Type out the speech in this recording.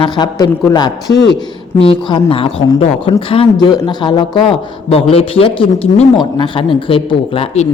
นะคะ เป็นกุหลาบที่มีความหนาของดอกค่อนข้างเยอะนะคะ แล้วก็บอกเลยเพี้ยกินกินไม่หมดนะคะหนึ่งเคยปลูกละกิน